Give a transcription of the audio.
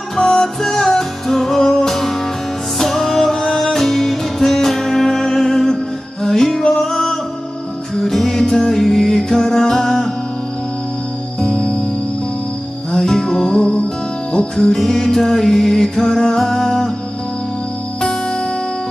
もずっとそばにいて愛を送りたいから、愛を送りたいから。